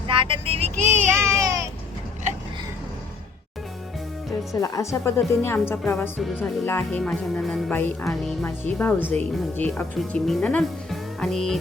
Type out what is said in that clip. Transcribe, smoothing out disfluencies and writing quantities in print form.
घाटन देवी की. तर चला, अशा पद्धतीने आमचा प्रवास सुरू झालेला आहे. माझ्या ननंदबाई आणि माझी भाऊजाई, म्हणजे अक्षूची मी ननंद आणि.